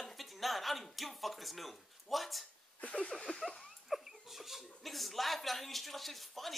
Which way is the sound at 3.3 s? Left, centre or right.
Left.